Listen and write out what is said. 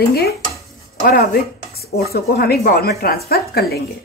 देंगे और अब इस ओट्सों को हम एक बाउल में ट्रांसफर कर लेंगे।